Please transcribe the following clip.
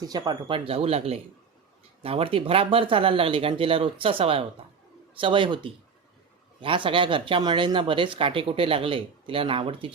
तिच्या पाठोपाठ जाऊ लागले. नावडती भराभर चालायला लागली, कारण तिला रोजचा सवय होती. ह्या सगळ्या घरच्या मंडळींना बरेच काटेकोटे लागले. तिला नावडतीची.